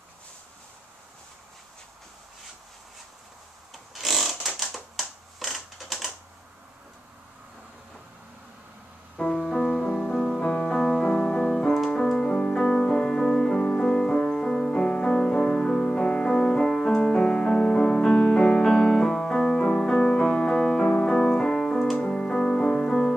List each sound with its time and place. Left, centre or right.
3.7 s wood: centre
4.6 s typewriter: centre
9.2 s music: centre
13.6 s music: centre